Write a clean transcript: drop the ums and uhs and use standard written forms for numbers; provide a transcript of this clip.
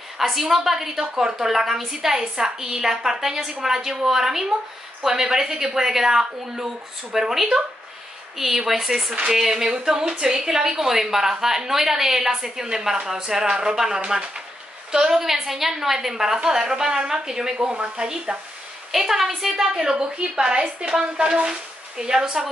Así unos vaqueritos cortos, la camisita esa y la espartaña así como la llevo ahora mismo, pues me parece que puede quedar un look súper bonito. Y pues eso, que me gustó mucho y es que la vi como de embarazada, no era de la sección de embarazada, o sea, era ropa normal. Todo lo que voy a enseñar no es de embarazada, es ropa normal que yo me cojo más tallitas. Esta camiseta que lo cogí para este pantalón, que ya lo saco.